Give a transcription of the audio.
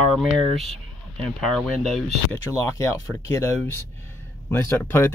Power mirrors and power windows. Got your lockout for the kiddos. When they start to play with